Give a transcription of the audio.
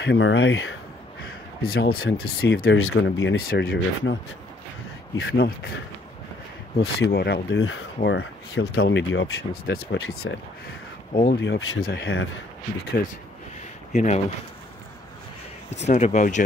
MRI results and to see if there is going to be any surgery. If not, we'll see what I'll do, or he'll tell me the options. That's what he said. All the options I have, because, you know, it's not about just